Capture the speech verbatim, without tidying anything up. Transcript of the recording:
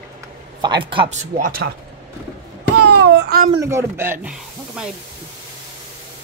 Five cups water. Oh, I'm gonna go to bed. Look at my...